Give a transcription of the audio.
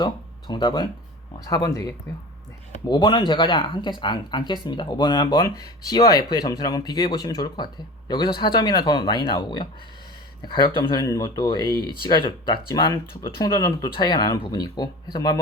정답은 4번 되겠고요. 네. 뭐 5번은 제가 그냥 않겠습니다. 5번은 한번 C와 F의 점수를 한번 비교해 보시면 좋을 것 같아요. 여기서 4점이나 더 많이 나오고요. 네, 가격 점수는 뭐 또 A, C가 좀 낮지만 충전 점수도 차이가 나는 부분이 있고 해서 뭐 한번.